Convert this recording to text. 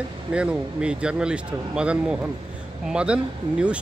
నేను మీ journalist Madan Mohan, Madan news.